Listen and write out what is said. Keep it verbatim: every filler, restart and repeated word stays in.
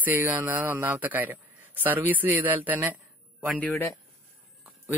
ചെയ്യുക എന്നതാണ് ഒന്നാമത്തെ കാര്യം. സർവീസ് ചെയ്താൽ തന്നെ വണ്ടിയുടെ.